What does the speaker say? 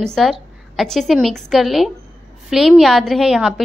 अनुसार अच्छे से मिक्स कर लें। फ्लेम याद रहे यहाँ पे।